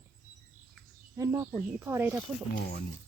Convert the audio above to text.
แม่นบ่พุ่นอีพ่อได้แต่พุ่น โอ้นี่